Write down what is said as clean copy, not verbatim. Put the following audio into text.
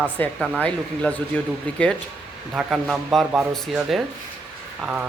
আছে, একটা নাই। লুকিং গ্লাস যদিও ডুপ্লিকেট। ঢাকার নাম্বার 12 সিরিয়ালের।